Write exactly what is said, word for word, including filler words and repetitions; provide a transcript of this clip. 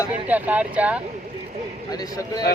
त्या कारच्या. आणि सगळे.